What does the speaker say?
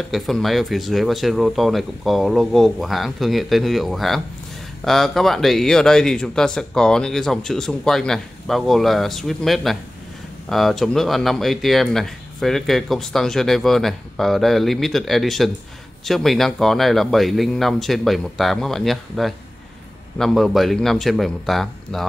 Cái phần máy ở phía dưới và trên rotor này cũng có logo của hãng, thương hiệu, tên thương hiệu của hãng. Các bạn để ý ở đây thì chúng ta sẽ có những cái dòng chữ xung quanh này, bao gồm là Swiss Made này, chống nước là 5 ATM này, Frederique Constant Geneva này, và ở đây là Limited Edition. Trước mình đang có này là 705 trên 718 các bạn nhé. Đây, 5M705 trên 718. Đó.